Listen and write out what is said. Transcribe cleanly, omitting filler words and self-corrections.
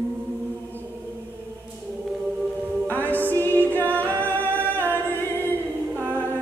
I see God in